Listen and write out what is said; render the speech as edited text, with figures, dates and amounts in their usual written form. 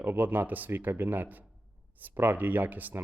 Обладнати свій кабінет справді якісним.